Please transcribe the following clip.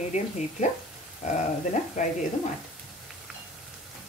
Medium ഹീറ്റിൽ ഇതിനെ fry ചെയ്ത് മാറ്റും.